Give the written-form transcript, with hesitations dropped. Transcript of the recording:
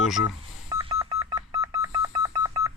Божу.